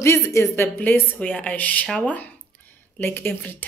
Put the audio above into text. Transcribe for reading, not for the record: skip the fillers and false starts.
This is the place where I shower like every time.